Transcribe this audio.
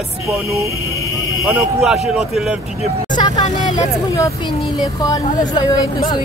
Sipò nou, ann ankouraje lòt elèv ki gen pou. Chak ane, lè timoun yo fini lekòl, nou jwe yo ekri sou.